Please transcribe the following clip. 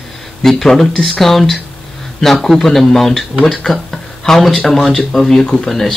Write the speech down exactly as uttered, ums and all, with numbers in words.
The product discount. Now coupon amount, what how much amount of your coupon is.